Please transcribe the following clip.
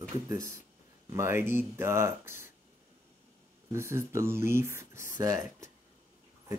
Look at this. Mighty Ducks. This is the Leaf set.